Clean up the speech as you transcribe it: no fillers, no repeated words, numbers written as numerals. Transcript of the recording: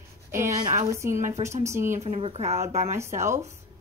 And I was singing my first time singing in front of a crowd by myself.